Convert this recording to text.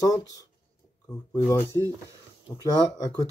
Comme vous pouvez voir ici. Donc là, à côté.